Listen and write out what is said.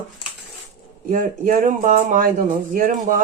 Yarım bağ maydanoz, yarım bağ.